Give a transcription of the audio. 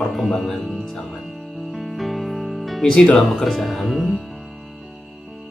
Perkembangan zaman. Misi dalam pekerjaan.